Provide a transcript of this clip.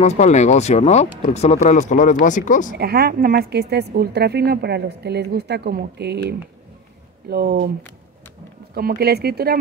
Más para el negocio, ¿no? Porque solo trae los colores básicos. Ajá, nada más que este es ultra fino para los que les gusta como que la escritura.